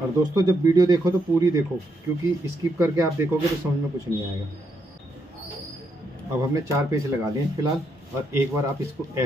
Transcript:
और दोस्तों जब वीडियो देखो तो पूरी देखो, क्योंकि स्किप करके आप देखोगे तो समझ में कुछ नहीं आएगा। अब हमने 4 पेच लगा लिए हैं फिलहाल, और एक बार आप इसको।